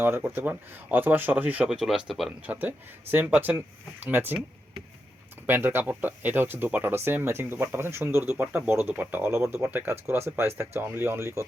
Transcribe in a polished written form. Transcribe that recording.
Order করতে পারেন, অথবা সরাসরি শপে চলে আসতে পারেন। সাথে সেম পাচ্ছেন ম্যাচিং প্যান্টের কাপড়টা, এটা হচ্ছে দোপাট্টাটা, সেম ম্যাচিং দোপাট্টা পাচ্ছেন, সুন্দর দোপাট্টা, বড় দোপাট্টা, অল ওভার দোপাট্টায় কাজ করা আছে। প্রাইস থাকছে অনলি কত?